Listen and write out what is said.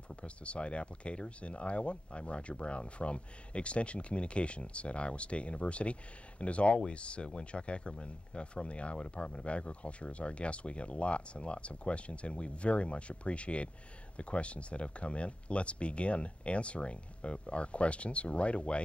For pesticide applicators in Iowa. I'm Roger Brown from Extension Communications at Iowa State University. And as always, when Chuck Eckerman from the Iowa Department of Agriculture is our guest, we get lots and lots of questions, and we very much appreciate the questions that have come in. Let's begin answering our questions right away.